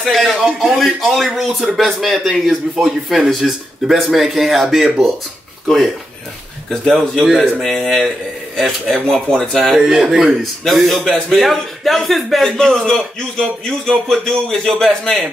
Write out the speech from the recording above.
Hey, only rule to the best man thing is before you finish is the best man can't have bed bugs. Go ahead. Yeah. Cause that was your best man at one point in time. Yeah, please. That was your best man. That was his best bug. You was gonna put dude as your best man.